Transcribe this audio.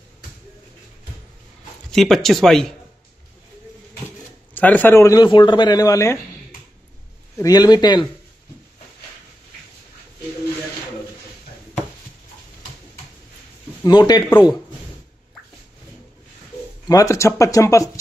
C25Y, सारे सारे original folder में रहने वाले हैं। Realme 10, Note 8 Pro, मात्र 56।